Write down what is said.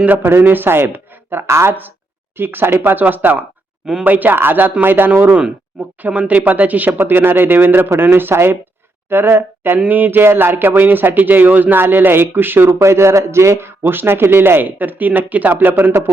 फडणवीस साहेब. तर आज ठीक 5:30 वाजता मुंबईच्या आझाद मैदानावरून मुख्यमंत्री पदाची शपथ घेणारे देवेंद्र फडणवीस साहेब, तर त्यांनी जे लाडक्या बहिणीसाठी जे योजना आलेल्या आहे, 2100 रुपये जर जे घोषणा केलेली आहे, तर ती नक्कीच आपल्यापर्यंत.